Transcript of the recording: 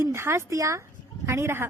बिनधास्त या आणि राहा.